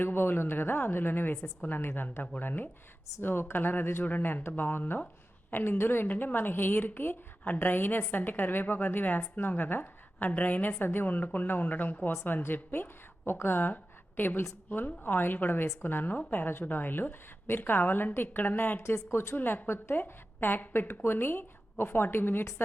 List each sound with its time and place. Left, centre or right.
0.0 s a woman's voice: left
3.2 s a woman's voice: left
19.1 s a woman's voice: left
19.4 s a woman's voice: left
19.7 s a woman's voice: left